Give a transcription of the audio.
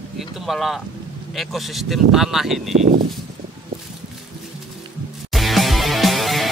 Itu malah ekosistem tanah ini.